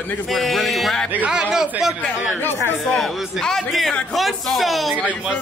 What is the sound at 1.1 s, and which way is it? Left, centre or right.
Speech, centre.